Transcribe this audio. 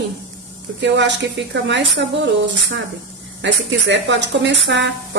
Porque eu acho que fica mais saboroso, sabe? Mas se quiser, pode começar.